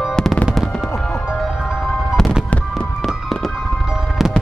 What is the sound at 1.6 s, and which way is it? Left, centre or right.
Music, centre.